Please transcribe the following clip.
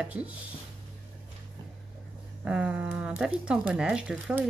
Tapis. Un tapis de tamponnage de Florie.